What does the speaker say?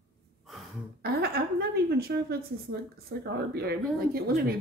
I'm not even sure if it's a cigar beer. I mean, like, it wouldn't be.